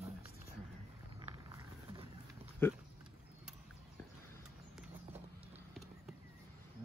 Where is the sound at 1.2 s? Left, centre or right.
Centre.